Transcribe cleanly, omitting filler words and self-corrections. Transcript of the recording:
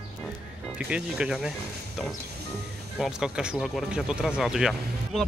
Fica aí a dica já, né? Então, vamos lá buscar os cachorros agora que já tô atrasado já. Vamos lá.